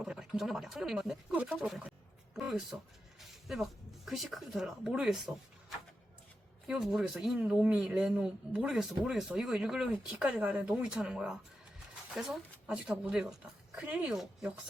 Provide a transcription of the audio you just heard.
번역하래. 동정녀 마리아. 성경 이름 같은데 그걸 왜 프랑스어로 번역하래? 모르겠어. 근데 막 글씨 크기도 달라. 모르겠어. 이거 모르겠어. 인, 노미, 레노 모르겠어. 모르겠어. 이거 읽으려면 뒤까지 가야 돼. 너무 귀찮은 거야. 그래서 아직 다 못 읽었다. 클리오 역사.